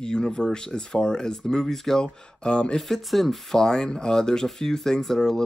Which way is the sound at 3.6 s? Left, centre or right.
Centre.